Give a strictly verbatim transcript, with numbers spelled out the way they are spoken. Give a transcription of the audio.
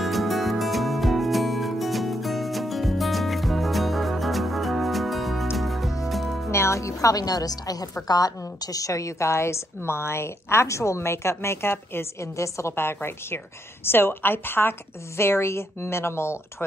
Now, you probably noticed I had forgotten to show you guys my actual makeup makeup is in this little bag right here. So I pack very minimal toiletries.